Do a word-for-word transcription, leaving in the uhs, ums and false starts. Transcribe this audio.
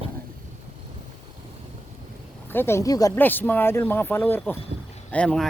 Okay, thank you. God bless mga idol, mga follower ko. Ayan mga.